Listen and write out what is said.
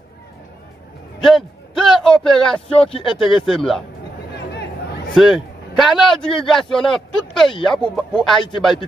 Gen 2 operasyon ki enterese m la. Se kanal dirigasyon nan tout peyi a pou Ayiti bay.